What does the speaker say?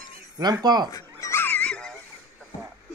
Lamka.